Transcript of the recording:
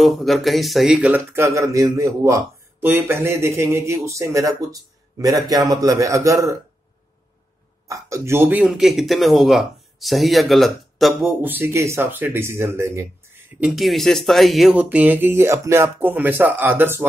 अगर कहीं सही गलत का अगर निर्णय हुआ तो ये पहले ही देखेंगे कि उससे मेरा क्या मतलब है। अगर जो भी उनके हित में होगा सही या गलत, तब वो उसी के हिसाब से डिसीजन लेंगे। इनकी विशेषताएं ये होती हैं कि ये अपने आप को हमेशा आदर्शवादी।